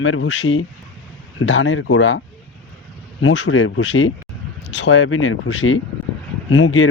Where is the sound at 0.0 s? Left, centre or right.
Left.